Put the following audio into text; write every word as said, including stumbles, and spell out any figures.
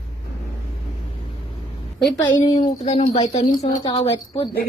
Uy, painumin mo pa ng vitamins, no, tsaka wet food.